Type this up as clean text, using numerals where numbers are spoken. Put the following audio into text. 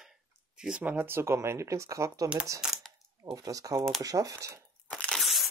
Diesmal hat sogar mein Lieblingscharakter mit auf das Cover geschafft.